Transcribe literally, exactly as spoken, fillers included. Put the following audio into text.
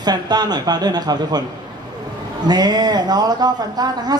แฟนต้าหน่อยป้าด้วยนะครับทุกคน เน่เนาะแล้วก็แฟนต้าทั้ง